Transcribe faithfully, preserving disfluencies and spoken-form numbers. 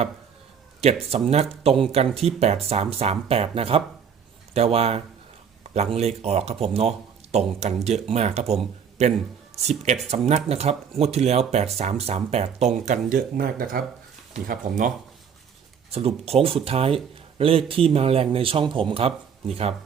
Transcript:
เจ็ดสำนักตรงกันที่ แปดสามสามแปด นะครับ แต่ว่า หลังเลขออกครับผมเนาะตรงกันเยอะมากครับผมเป็น สิบเอ็ด สำนักนะครับ งวดที่แล้ว แปดสามสามแปด ตรงกันเยอะมากนะครับ นี่ครับผมเนาะ สรุปโค้งสุดท้ายเลขที่มาแรงในช่องผมครับนี่ครับ